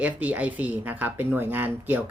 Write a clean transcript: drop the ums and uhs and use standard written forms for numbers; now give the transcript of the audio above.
FDIC นะครับ เป็นหน่วยงานเกี่ยว